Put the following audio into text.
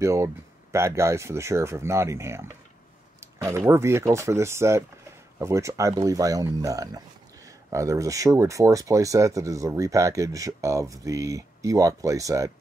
Build bad guys for the Sheriff of Nottingham. Now, there were vehicles for this set, of which I believe I own none. There was a Sherwood Forest playset that is a repackage of the Ewok playset.